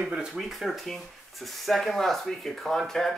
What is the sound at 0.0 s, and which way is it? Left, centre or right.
Speech, centre.